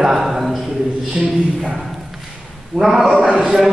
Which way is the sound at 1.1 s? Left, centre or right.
Centre.